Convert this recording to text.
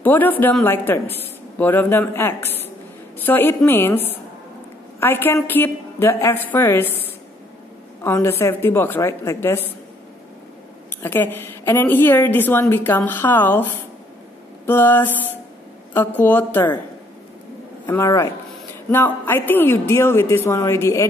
Both of them like terms, both of them x. So it means I can keep the x first on the safety box, right? Like this. Okay, and then here this one become half plus a quarter. Am I right? Now, I think you deal with this one already.